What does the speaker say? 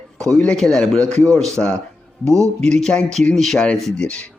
Koyu lekeler bırakıyorsa bu biriken kirin işaretidir.